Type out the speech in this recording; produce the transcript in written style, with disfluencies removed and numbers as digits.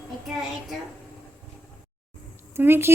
এটা। তুমি কি?